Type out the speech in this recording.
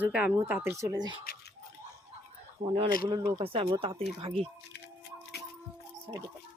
আমিও তাড়াতাড়ি চলে যাই। মনে অনেকগুলো লোক আছে, আমিও তাড়াতাড়ি ভাগি সাইডে।